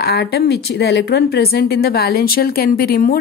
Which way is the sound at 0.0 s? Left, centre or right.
Left.